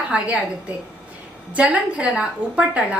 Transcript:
ಹಾಗೆ ಆಗುತ್ತೆ. ಜಲಂಧರನ ಉಪಟಳ.